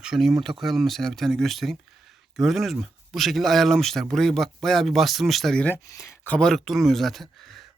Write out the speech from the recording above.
Şöyle yumurta koyalım mesela, bir tane göstereyim. Gördünüz mü? Bu şekilde ayarlamışlar. Burayı bak bayağı bir bastırmışlar yere. Kabarık durmuyor zaten.